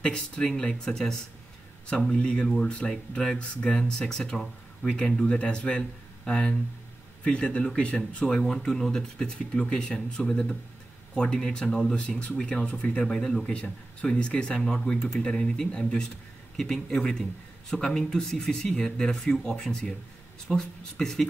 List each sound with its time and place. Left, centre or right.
0.0 s speech: centre
8.4 s speech: centre